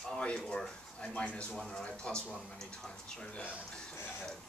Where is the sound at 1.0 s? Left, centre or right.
Left.